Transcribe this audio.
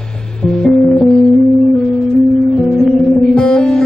(no speech)